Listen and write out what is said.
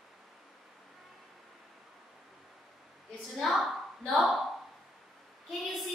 Yes or no? No? Can you see?